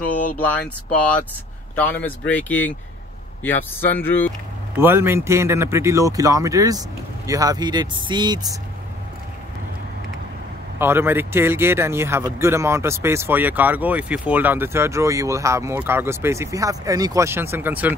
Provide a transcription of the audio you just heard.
Blind spots, autonomous braking. You have sunroof, well maintained and a pretty low kilometers. You have heated seats, automatic tailgate, and you have a good amount of space for your cargo. If you fold down the third row, you will have more cargo space. If you have any questions and concerns,